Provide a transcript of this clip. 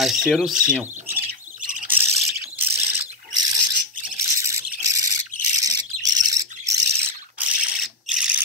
Nasceram 5.